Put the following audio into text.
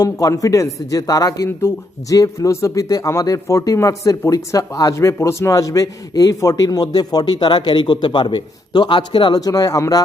Confidence যে তারা কিন্তু যে ফিলোসফিতে আমাদের 40 মার্কসের পরীক্ষা আসবে, প্রশ্ন আসবে, এই 40-র মধ্যে 40 তারা ক্যারি করতে পারবে। তো আজকের আলোচনায় আমরা